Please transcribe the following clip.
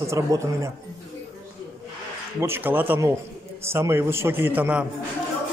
Отработанными. Вот шкала тонов. Самые высокие тона.